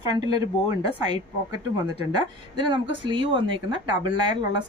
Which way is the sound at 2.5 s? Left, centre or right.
Centre.